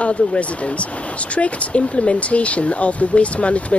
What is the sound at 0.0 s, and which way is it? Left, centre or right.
Speech, left.